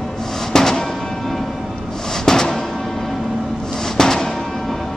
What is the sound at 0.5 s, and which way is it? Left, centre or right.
Music, centre.